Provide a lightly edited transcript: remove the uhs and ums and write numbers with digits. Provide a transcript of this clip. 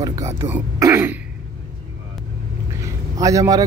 वबरकातुहू। आज हमारा।